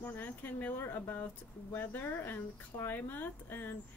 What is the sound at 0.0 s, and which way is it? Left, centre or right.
Speech, left.